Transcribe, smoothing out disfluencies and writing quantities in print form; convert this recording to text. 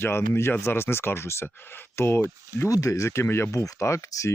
Я зараз не скаржуся. То люди, з якими я був, так, ці.